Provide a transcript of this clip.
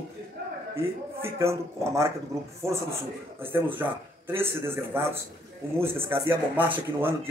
E ficando com a marca do grupo Força do Sul. Nós temos já 3 CDs gravados, com músicas Cadê a Bombacha, que no ano de